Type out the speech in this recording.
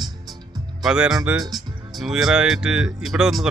അപ്പോൾ അത് കാരണം ന്യൂ ഇയർ ആയിട്ട് ഇവിടെ വന്ന്.